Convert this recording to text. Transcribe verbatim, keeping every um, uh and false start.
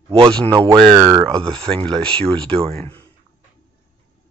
Wasn't aware of the things that she was doing.